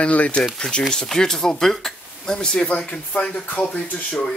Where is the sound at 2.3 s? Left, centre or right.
Left.